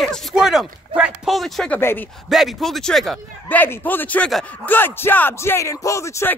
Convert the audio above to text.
Squirt him. Pull the trigger, baby. Baby, pull the trigger. Baby, pull the trigger. Good job, Jaden. Pull the trigger.